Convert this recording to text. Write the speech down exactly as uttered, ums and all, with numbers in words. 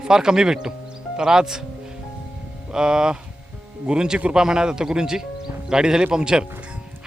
फार कमी भेटतो. तर आज अ, गुरूंची कृपा म्हणा, दत्तगुरूंची, गाडी झाली पंक्चर.